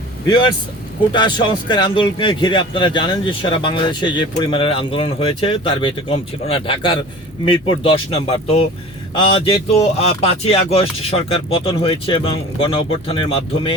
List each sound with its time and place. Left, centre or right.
0.3 s a man's voice: centre